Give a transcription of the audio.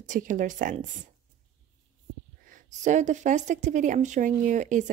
Particular sense. So the first activity I'm showing you is